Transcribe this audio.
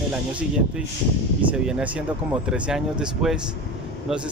El año siguiente y se viene haciendo como 13 años después. No se